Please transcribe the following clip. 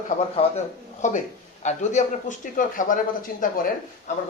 খাবার খাওয়াতে হবে। আর যদি আপনি পুষ্টিকর খাবারের কথা চিন্তা করেন, আমরা।